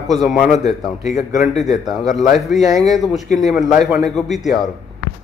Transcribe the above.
आपको ज़मानत देता हूँ, ठीक है, गारंटी देता हूँ। अगर लाइव भी आएंगे तो मुश्किल नहीं है, मैं लाइव आने को भी तैयार हूँ।